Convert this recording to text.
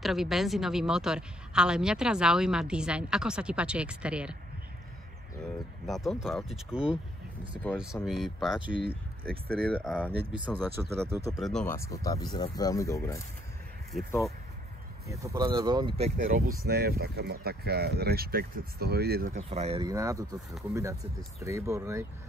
Benzínový motor. Ale mňa teraz zaujíma dizajn. Ako sa ti páči exteriér? Na tomto autičku musím povedať, že sa mi páči exteriér a hneď by som začal teda touto prednou maskou. Tá vyzerá veľmi dobre. Je to podľa mňa veľmi pekné, robustné, taká rešpekt z toho ide, taká frajerina, túto kombinácia tej striebornej.